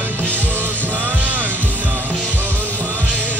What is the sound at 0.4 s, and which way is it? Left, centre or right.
Music, right.